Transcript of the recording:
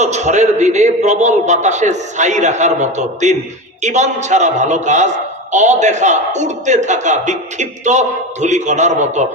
ঝড়ের দিনে প্রবল বাতাসে ছাই রাখার মতো। 3, ঈমান ছাড়া ভালো কাজ অদেখা উড়তে থাকা বিক্ষিপ্ত ধূলিকণার মতো।